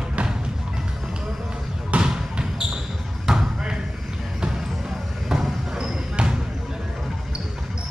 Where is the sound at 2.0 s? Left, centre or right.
Centre.